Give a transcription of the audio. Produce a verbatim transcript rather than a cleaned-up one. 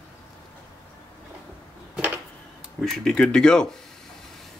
We should be good to go.